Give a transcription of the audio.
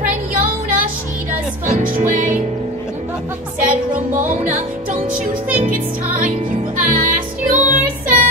Friend Yona, she does feng shui. Said Ramona, don't you think it's time you asked yourself?